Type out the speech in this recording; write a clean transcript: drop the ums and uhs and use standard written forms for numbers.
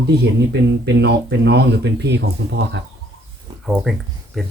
ที่เห็นนี่เป็นน้องหรือเป็นพี่ของคุณพ่อครับ เขาเป็น